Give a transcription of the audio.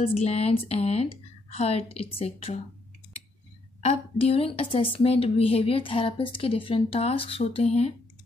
Glands and heart etcetera. अब during assessment behaviour therapist के different task होते हैं।